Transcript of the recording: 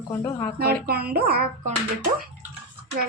ನೋಡಿಕೊಂಡು ಹಾಕ್ಕೊಂಡ್ಬಿಟ್ಟು.